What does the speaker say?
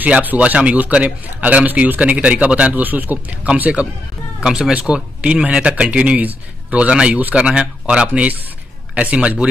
इसे आप सुबह शाम यूज़ करें। अगर हम इसको यूज़ करने की तरीका बताएं तो दोस्तों इसको कम से कम इसको 3 महीने तक कंटिन्यू रोज़ाना यूज़ करना है और आपने इस ऐसी मजबूरी।